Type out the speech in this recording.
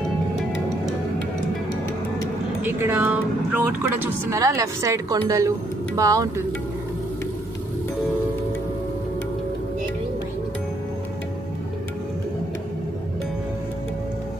ఇక్కడ రోడ్ కూడా చూస్తున్నారా, లెఫ్ట్ సైడ్ కొండలు, బాగుంటుంది.